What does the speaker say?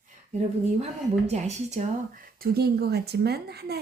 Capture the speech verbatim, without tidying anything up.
여러분, 이 화분 뭔지 아시죠? 두 개인 것 같지만 하나.